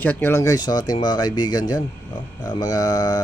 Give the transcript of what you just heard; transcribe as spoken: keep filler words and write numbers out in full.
Chat nyo lang guys sa ating mga kaibigan dyan, no? Ah, mga.